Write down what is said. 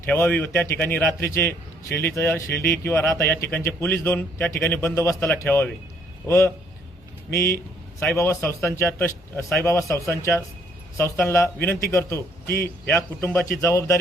ठेवावी व त्या ठिकाणी रात्रीचे शिर्डी किंवा राहता या ठिकाणचे पोलीस दोन त्या ठिकाणी बंदोबस्ताला ठेवावे. व मी साईबाबा संस्थांच्या ट्रस्ट, साईबाबा संस्थांच्या संस्थांना विनंती करतो की या कुटुंबाची जबाबदारी.